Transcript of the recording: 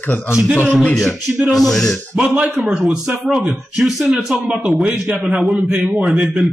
Because on social media. She did it on the Bud Light commercial with Seth Rogen. She was sitting there talking about the wage gap and how women pay more, and they've been